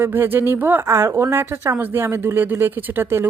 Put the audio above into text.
ভেজে নিব। আর অন্য একটা চামচ দিয়ে আমি দুলিয়ে দুলিয়ে কিছুটা তেল।